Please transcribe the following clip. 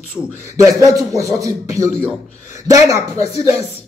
They spend 2 point something billion. Then a presidency.